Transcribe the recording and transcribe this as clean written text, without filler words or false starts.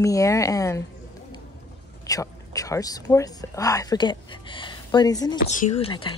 Mier and Charlesworth. Oh, I forget. But isn't it cute? Like, I